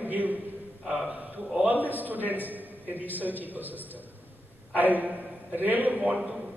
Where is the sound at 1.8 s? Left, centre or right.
Right.